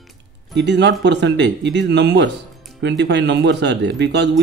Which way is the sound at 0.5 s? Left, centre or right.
Right.